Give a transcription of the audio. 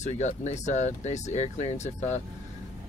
So you got nice air clearance if